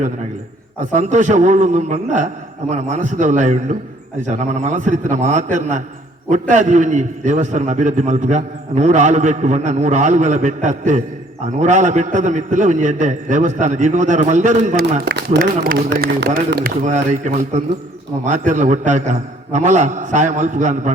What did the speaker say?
ಆಗಲಿ ಆ ಸಂತೋಷ ಓಳು ಬಂದ ನಮ್ಮನ ಮನಸ್ಸದ ಉಲಾಯ ಉಂಡು. ಅಂಚ ನಮ್ಮನ ಮನಸ್ಸರಿತ್ತಿನ ಮಾತೆರ್ನ ಒಟ್ಟಾದಿ ಒಂಜಿ ದೇವಸ್ಥಾನ ಅಭಿವೃದ್ಧಿ ಮಲ್ಪುಗ. 100 ಆಳು ಬೆಟ್ಟು ಬಣ್ಣ 100 ಆಳುಗಳ ಬೆಟ್ಟ ಅತ್ತೆ. ಆ ನೂರಾಳ ಬೆಟ್ಟದ ಮಿತ್ತಲ ಒಂಜಿ ಎಡ್ಡೆ ದೇವಸ್ಥಾನ ಜೀರ್ಣೋದ್ಧಾರ ಮಲ್ದೇರನ್ ಬಣ್ಣ ಕುದರ ನಮ್ಮ ಊರ್ದಾಗಿ ಬರಡನ್ನು ಶುಭ ಹಾರೈಕೆ ಮಲ್ತಂದು ನಮ್ಮ ಮಾತೆರ್ಲ ಒಟ್ಟಾಕ ನಮಲ ಸಾಯ ಮಲ್ಪುಗ.